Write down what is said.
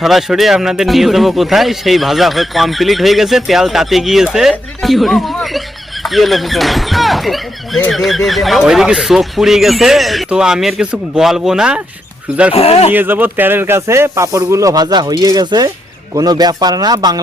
সরাসরি আপনাদের নিয়ে যাবো কোথায়, সেই ভাজা হয়ে কমপ্লিট হয়ে গেছে, তেল তাতে গিয়েছে। কি হলো পিছনে? ওইদিকে চোখ পুড়িয়ে গেছে। তো আমি আর কিছু বলবো না, সোজা সোজা নিয়ে যাবো তেলের কাছে। পাপড়গুলো ভাজা হয়ে গেছে, কোনো ব্যাপার না। বাংলা।